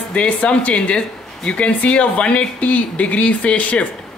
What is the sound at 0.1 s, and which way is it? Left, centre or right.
Speech, left.